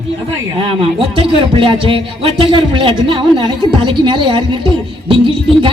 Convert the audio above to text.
ஆமா, ஒத்தைக்கு ஒரு பிள்ளையாச்சு, ஒத்தைக்கு ஒரு பிள்ளையாச்சுன்னு அவன் நினைக்கும் தலைக்கு மேலே ஏறிக்கிட்டு டிங்கிடி டிங்கா.